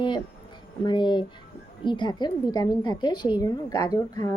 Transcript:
মানে থাকে, ভিটামিন থাকে, সেই জন্য গাজর খাওয়া।